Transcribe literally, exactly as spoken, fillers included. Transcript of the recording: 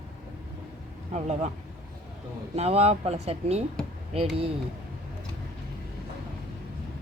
அவ்வளோதான், நவாப்பழ சட்னி ரெடி.